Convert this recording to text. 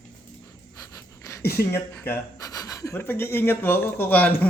Ingat ka. Ba't pag-iingat mo ako, kukuhanin mo?